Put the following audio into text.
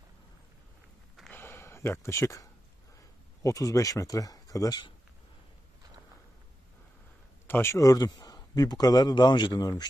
Yaklaşık 35 metre kadar taş ördüm. Bir bu kadar da daha önceden örmüştüm.